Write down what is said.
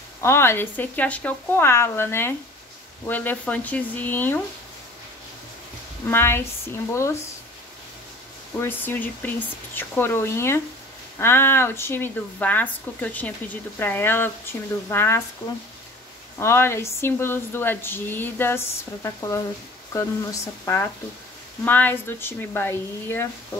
Olha, esse aqui eu acho que é o koala, né? O elefantezinho. Mais símbolos. Ursinho de príncipe de coroinha. Ah, o time do Vasco, que eu tinha pedido pra ela. O time do Vasco. Olha, os símbolos do Adidas, pra tá colocando no sapato. Mais do time Bahia.